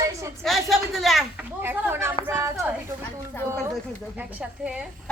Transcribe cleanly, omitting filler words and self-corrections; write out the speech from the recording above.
এই ছবি তুলে আয়। এখন আমরা ছবি টবি তুলবো একসাথে।